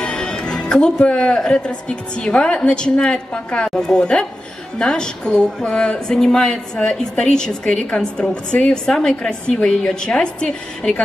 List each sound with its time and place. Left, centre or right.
0.0 s speech: centre